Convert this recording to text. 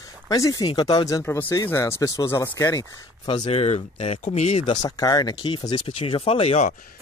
Mas enfim, o que eu tava dizendo pra vocês, as pessoas elas querem fazer comida, essa carne aqui, fazer espetinho, já falei, ó.